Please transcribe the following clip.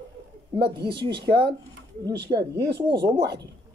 Ma d gis yuckan? Yucka-d gis wuẓum waḥdu.